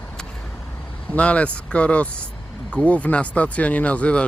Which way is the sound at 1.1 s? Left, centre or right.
Left.